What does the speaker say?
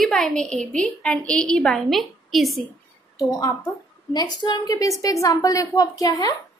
By में AB and AE by में EC। तो आप नेक्स्ट थ्योरम के बेस पे एग्जांपल देखो अब क्या है।